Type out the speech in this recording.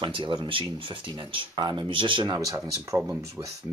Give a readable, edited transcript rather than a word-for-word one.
2011 machine, 15 inch. I'm a musician. I was having some problems with